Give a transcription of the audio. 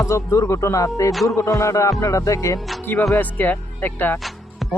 আজব দুর্ঘটনা। তো এই দুর্ঘটনাটা আপনারা দেখেন কিভাবে আজকে একটা।